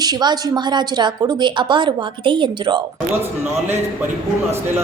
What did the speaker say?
ಶಿವಾಜಿ ಮಹಾರಾಜರ ಕೊಡುಗೆ ಅಪಾರವಾಗಿದೆ ಎಂದರು. सर्वच नॉलेज परिपूर्ण असलेला.